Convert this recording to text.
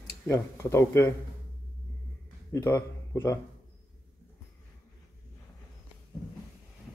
야, 갔다 올게. 이따 보자.